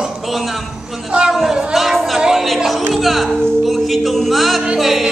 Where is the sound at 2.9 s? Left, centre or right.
Centre.